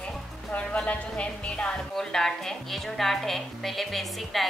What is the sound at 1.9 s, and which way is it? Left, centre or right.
A woman's voice, centre.